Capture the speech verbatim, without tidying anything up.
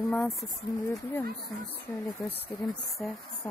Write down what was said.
Irmağın sesini duyabiliyor musunuz? Şöyle göstereyim size.